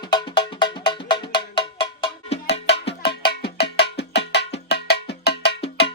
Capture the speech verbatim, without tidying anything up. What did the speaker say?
(no speech)